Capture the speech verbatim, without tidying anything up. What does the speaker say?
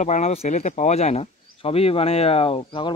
পায়রা তো সেলেতে পাওয়া যায় না, সবই মানে সাগর।